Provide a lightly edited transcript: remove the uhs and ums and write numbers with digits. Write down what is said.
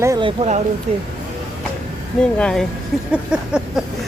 ละเลยพวกเราดูสิ นี่ไง